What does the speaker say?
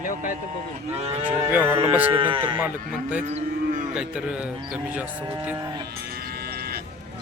काय तर बघू. म्हणजे व्यवहारला बसल्यानंतर मालक म्हणतायत काहीतर कमी जास्त होतील.